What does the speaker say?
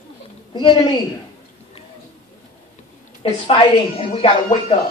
The enemy is fighting, and we got to wake up.